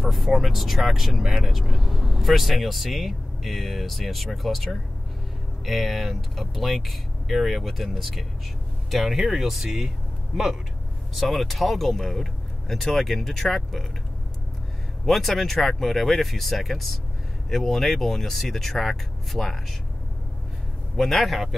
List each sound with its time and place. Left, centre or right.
0.0 s speech: centre
15.0 s speech: centre
20.9 s speech: centre